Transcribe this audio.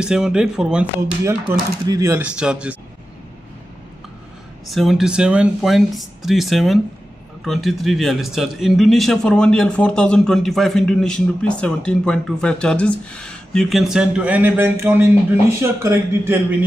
Rate for 1 Saudi riyal, 23 riyal is charges. 77.37, 23 riyal is charged. Indonesia for 1 riyal, 4025 Indonesian rupees, 17.25 charges. You can send to any bank account in Indonesia. Correct detail we need.